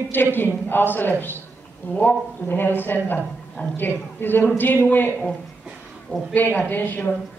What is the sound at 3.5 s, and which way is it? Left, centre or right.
Speech, centre.